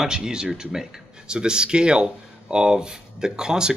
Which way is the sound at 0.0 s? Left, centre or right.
Centre.